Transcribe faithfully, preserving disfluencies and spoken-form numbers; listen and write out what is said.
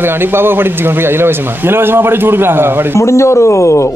கண்டிப்பாக படிச்சு கொண்டு இலவசமா இலவசமா படிச்சு கொடுக்குறாங்க. முடிஞ்ச ஒரு.